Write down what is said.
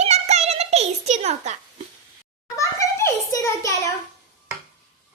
നമുക്ക് അതിനൊന്ന് ടേസ്റ്റ് ചെയ്ത് നോക്കാം. അപ്പൊ നമുക്കത് ടേസ്റ്റ് ചെയ്ത് നോക്കിയാലോ?